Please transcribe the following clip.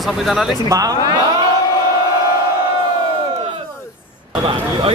सबैजनाले। अब हामी।